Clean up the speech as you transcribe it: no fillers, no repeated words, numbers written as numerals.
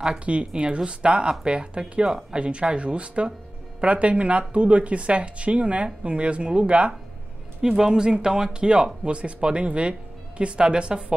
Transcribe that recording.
Aqui em ajustar, aperta aqui, ó, a gente ajusta para terminar tudo aqui certinho, né, no mesmo lugar. E vamos então aqui, ó, vocês podem ver que está dessa forma.